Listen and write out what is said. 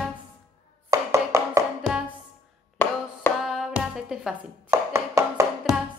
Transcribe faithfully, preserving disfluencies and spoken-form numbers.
Si te concentras, lo sabrás. Este es fácil. Si te concentras.